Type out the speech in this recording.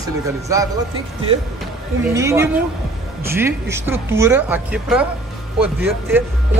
Ser legalizada, ela tem que ter o mínimo de estrutura aqui para poder ter um